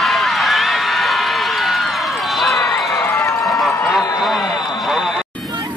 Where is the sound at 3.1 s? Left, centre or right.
Left.